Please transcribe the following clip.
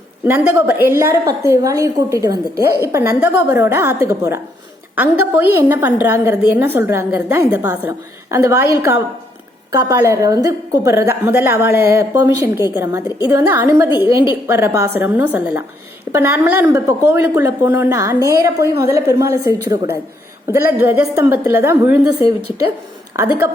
நந்தகோபர் எல்லாரும் 10 வாளியை கூட்டிட்டு வந்துட்டு இப்ப நந்தகோபரோட ஆத்துக்கு போறா. அங்க போய் என்ன பண்றாங்கிறது, என்ன சொல்றாங்கிறது தான் இந்த பாசுரம். அந்த வாயில் காப்பாளரை வந்து கூப்பிடுறதா முதல்ல அவளை பெர்மிஷன் கேட்கிற மாதிரி. இது வந்து அனுமதி வேண்டி வர்ற பாசுரம்னு சொல்லலாம். இப்ப நார்மலா நம்ம இப்ப கோவிலுக்குள்ள போனோம்னா நேரா போய் முதல்ல பெருமாளை சேவிச்சிடக்கூடாது. முதல்ல துவஜஸ்தம்பத்துல தான் விழுந்து சேவிச்சுட்டு அதுக்கப்புறம்.